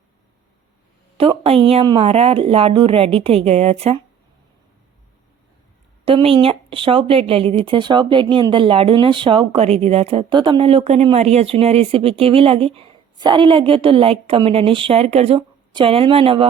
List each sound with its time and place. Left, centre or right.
1.2 s speech: right
6.1 s speech: right